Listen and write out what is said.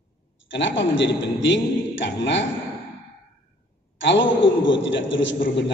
Kenapa menjadi penting? Karena kalau UMGO tidak terus berbenah